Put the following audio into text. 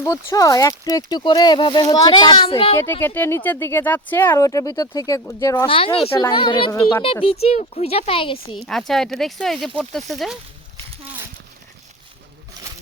বুঝছো, একটু একটু করে এভাবে হচ্ছে কাটছে, কেটে কেটে নিচের দিকে যাচ্ছে, আর ওইটার ভিতর থেকে যে রসটা ওটা লাইন ধরে এভাবে পাড়তেছে। তিনটা বিচি খুঁজে পেয়ে গেছি। আচ্ছা, এটা দেখছো এই যে পড়তেছে যে। হ্যাঁ।